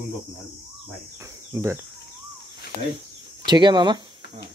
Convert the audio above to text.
झोपणार मी बाहेर. बर. काय? ठीक आहे मामा.